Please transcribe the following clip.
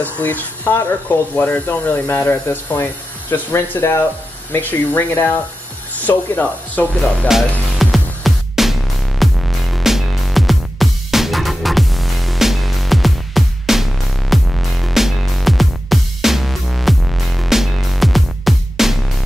Bleach, hot or cold water, don't really matter at this point. Just rinse it out, make sure you wring it out, soak it up, guys.